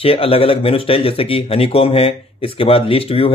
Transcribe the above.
6 अलग अलग मेनू स्टाइल जैसे कि हनीकॉम्ब है, इसके बाद लिस्ट व्यू।